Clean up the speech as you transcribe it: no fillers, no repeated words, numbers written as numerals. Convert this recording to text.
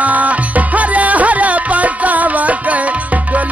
हरे हरे बसावा के।